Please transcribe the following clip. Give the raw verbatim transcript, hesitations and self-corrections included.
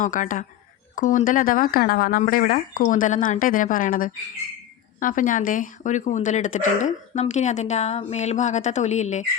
നോക്കാം കേട്ടോ. കൂന്തൽ അഥവാ കണവ, നമ്മുടെ ഇവിടെ കൂന്തലെന്നാണ് കേട്ടോ ഇതിനെ പറയണത്. അപ്പം ഞാൻ ദേ ഒരു കൂന്തൽ എടുത്തിട്ടുണ്ട്. നമുക്കിനി അതിന്റെ ആ മേൽഭാഗത്തെ തൊലിയില്ലേ,